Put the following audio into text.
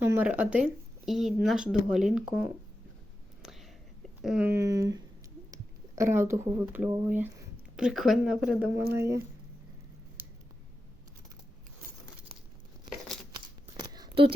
Номер 1 і наш Дуголінко радугу випльовує. Прикольно придумала я. Тут.